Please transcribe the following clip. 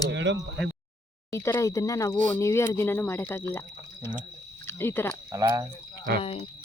ಈ ಥರ ಇದನ್ನು ನಾವು ನ್ಯೂ ಇಯರ್ ದಿನನೂ ಮಾಡೋಕ್ಕಾಗಲಿಲ್ಲ ಈ ಥರ. ಅಲ್ಲ.